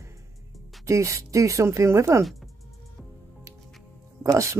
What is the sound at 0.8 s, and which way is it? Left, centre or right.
Speech, right.